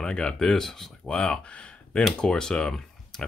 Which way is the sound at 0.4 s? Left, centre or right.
Centre.